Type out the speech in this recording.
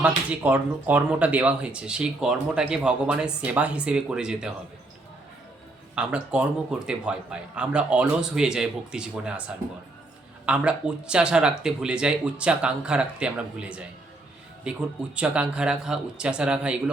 আমাকে যে কর্মটা দেওয়া হয়েছে সেই কর্মটাকে ভগবানের সেবা হিসেবে করে যেতে হবে। আমরা কর্ম করতে ভয় পাই, আমরা অলস হয়ে যাই ভক্তি জীবনে আসার পর, আমরা উচ্চাশা রাখতে ভুলে যাই, উচ্চাকাঙ্ক্ষা রাখতে আমরা ভুলে যাই। দেখুন, উচ্চাকাঙ্ক্ষা রাখা, উচ্চাশা রাখা এগুলো।